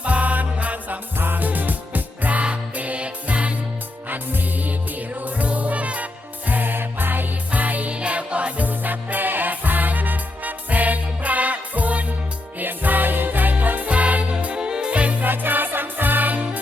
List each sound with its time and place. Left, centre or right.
0.0 s music: right
1.2 s music: right
4.1 s music: right
6.5 s music: right
15.2 s music: right